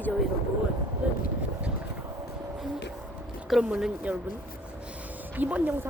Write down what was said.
여러분. 그러면은 여러분 이번 영상.